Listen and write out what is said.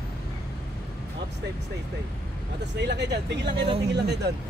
Up, stay, stay, stay. O, tapos stay lang kayo dyan. Tingin lang kayo doon, tingin lang kayo doon.